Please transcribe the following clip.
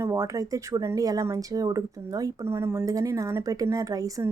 Water అయితే చూడండి ఎలా మంచిగా ఉడుకుతుందో. ఇప్పుడు మనం ముందుగానే నానబెట్టిన రైస్.